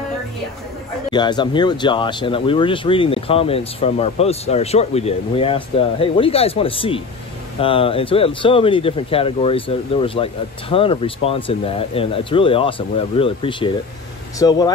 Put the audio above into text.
Guys, I'm here with Josh, and we were just reading the comments from our post, our short we did, and we asked, hey, what do you guys want to see? And so we had so many different categories. There was like a ton of response in that, and it's really awesome. We really appreciate it. So what I